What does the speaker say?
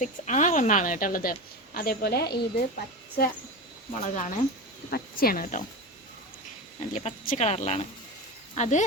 6 6 എണ്ണമാണ് കേട്ടോ ഉള്ളത്. അതേപോലെ ഇത് പച്ച മുളകാണ്, പച്ചയാണ് കേട്ടോ, കണ്ടില്ലേ, പച്ച കളറിലാണ് അത്.